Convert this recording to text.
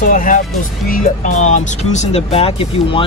So I have those three screws in the back if you want.